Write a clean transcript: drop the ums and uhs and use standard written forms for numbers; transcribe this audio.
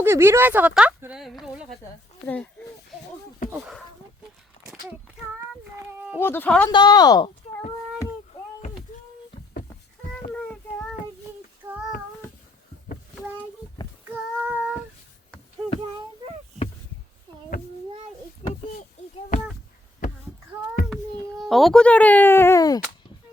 여기 위로 해서 갈까? 그래, 위로 올라가자. 그래. 우와, 너 잘한다. 어구, 잘해.